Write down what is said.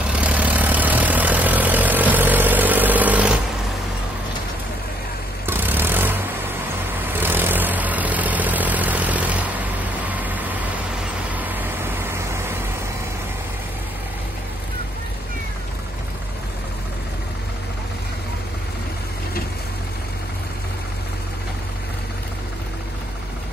(no speech)